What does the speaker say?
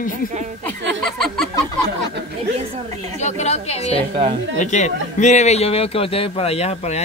Es bien sonriente. Yo creo que bien. Sí, está. Es que, mire, ve, yo veo que voltea para allá, para allá.